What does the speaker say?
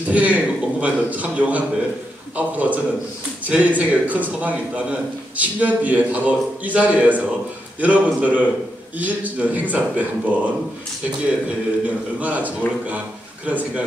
태행 온 것만 해도 참 용한데 앞으로 저는 제 인생에 큰 소망이 있다면 10년 뒤에 바로 이 자리에서 여러분들을 20주년 행사 때 한번 뵙게 되면 얼마나 좋을까 그런 생각을.